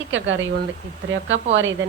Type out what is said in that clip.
Chicken കറിയുണ്ട്. ഇത്രയൊക്കെ പോരെ. ഇത്.